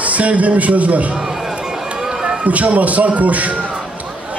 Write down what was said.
Sevdiğim bir söz var. Uçamazsan koş.